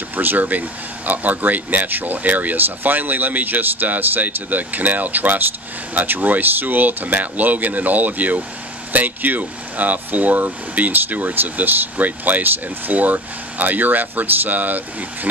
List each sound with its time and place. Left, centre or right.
0.1 s speech: right